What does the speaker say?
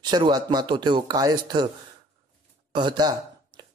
શરૂઆતમાં તો તેઓ કાયસ્થ હતા.